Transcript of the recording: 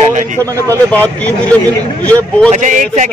इनसे मैंने पहले बात की थी, लेकिन ये बोल अच्छा, एक।